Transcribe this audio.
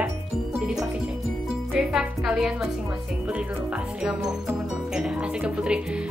Jadi pakai cek. Three fact kalian masing-masing. Putri dulu, Kak Asri. Nggak mau, kamu dulu. Ya udah, Asri ke Putri.